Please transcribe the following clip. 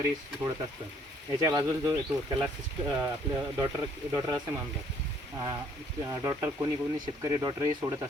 सोडत असतात. याच्या बाजूला जो येतो त्याला आपलं डॉटर डॉटर असे म्हणतात. डॉटर कोणी कोणी शेतकरी डॉटरही सोडत असतात.